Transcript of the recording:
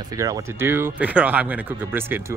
Figure out what to do, figure out how I'm gonna cook a brisket in 2